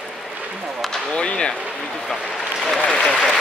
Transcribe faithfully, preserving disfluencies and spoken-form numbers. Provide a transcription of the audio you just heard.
おー、いいね。見てきた。